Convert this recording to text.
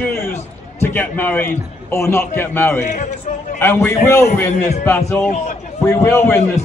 Choose to get married or not get married. And we will win this battle. We will win this.